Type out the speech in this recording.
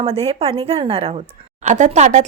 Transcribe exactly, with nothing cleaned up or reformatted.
मध्ये हे पाणी घालणार आहोत. आता ताटात.